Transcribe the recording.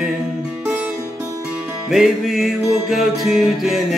Maybe we'll go to